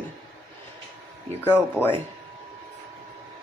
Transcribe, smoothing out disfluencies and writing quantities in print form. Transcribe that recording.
You go, boy.